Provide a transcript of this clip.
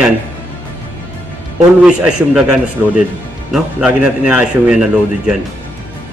Yan. Always assume the gun is loaded. No? Lagi natin i-assume yan na loaded yan.